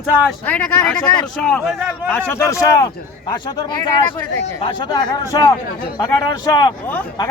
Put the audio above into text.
50, 1700, 1700, 550, 500, 1800, 1800।